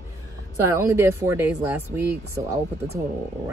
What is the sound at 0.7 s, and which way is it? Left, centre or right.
Speech, centre.